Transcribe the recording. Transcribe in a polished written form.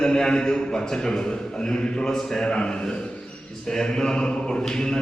തന്നെയാണ് ഇത് വച്ചിട്ടുള്ളത്. അതിന് വേണ്ടിയിട്ടുള്ള സ്റ്റെയറാണിത്. ഈ സ്റ്റെയറിൽ നമ്മളിപ്പോൾ കൊടുത്തിരിക്കുന്ന